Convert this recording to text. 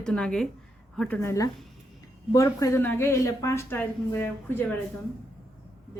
আগে ঘটনা এলা বরফ খাইতন আগে এলে 5টা এরকম করে খুঁজে বেড়াইতন।